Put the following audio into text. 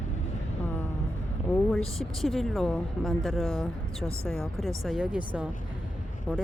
5월 17일로 만들어 줬어요. 그래서 여기서.